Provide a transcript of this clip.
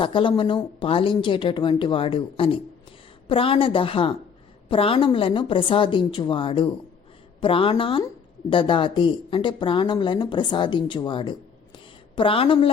సకలమును పాలించేటటువంటి వాడు అని. ప్రాణదహ ప్రాణములను ప్రసాదించువాడు. ప్రాణాన్ దదాతి అంటే ప్రాణములను ప్రసాదించువాడు. ప్రాణముల.